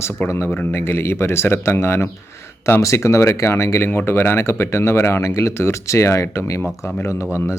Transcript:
പ്രയാസപ്പെടുന്നവരുണ്ടെങ്കിൽ, ഈ പരിസരത്തെങ്ങാനും താമസിക്കുന്നവരൊക്കെ ആണെങ്കിൽ, ഇങ്ങോട്ട് വരാനൊക്കെ പറ്റുന്നവരാണെങ്കിൽ തീർച്ചയായിട്ടും ഈ മക്കാമിലൊന്ന് വന്ന്